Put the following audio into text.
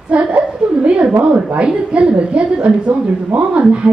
سنة 1844 اتكلم الكاتب ألكسندر دوما عن الحياة.